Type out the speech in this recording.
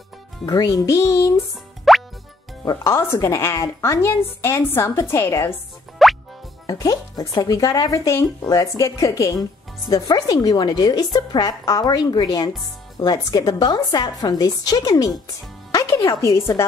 green beans. We're also gonna add onions and some potatoes. Okay, looks like we got everything. Let's get cooking. So the first thing we want to do is to prep our ingredients. Let's get the bones out from this chicken meat. I can help you, Isabel.